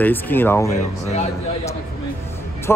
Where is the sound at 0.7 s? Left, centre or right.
Left.